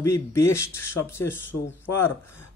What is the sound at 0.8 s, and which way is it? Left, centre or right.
Speech, left.